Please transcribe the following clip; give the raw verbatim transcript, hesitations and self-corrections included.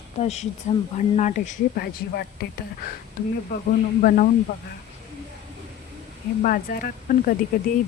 तशीच भन्नाट अशी भाजी वाटते. तर तुम्ही बघून बनवून बघा. हे बाजारात पण कधी कधी.